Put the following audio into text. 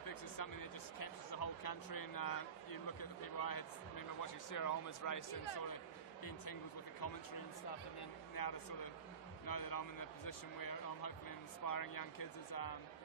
Olympics is something that just captures the whole country, and you look at the people I had remember watching Sarah Ulmer's race and sort of getting tingles with the commentary and stuff, and then now to sort of know that I'm in the position where I'm hopefully inspiring young kids is